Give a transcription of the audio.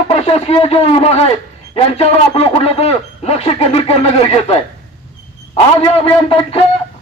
प्रशासकीय जे विभाग आहेत यांच्यावर आपलं कुठलं तर लक्ष केंद्रित करणं गरजेचं आहे. आज या अभियंत्यांचं.